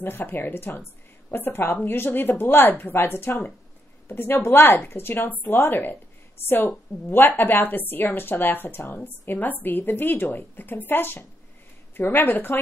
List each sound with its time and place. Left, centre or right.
0.0 s a woman's voice: left